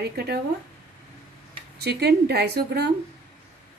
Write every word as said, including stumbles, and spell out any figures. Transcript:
कटा हुआ, चिकन ढाई सौ ग्राम।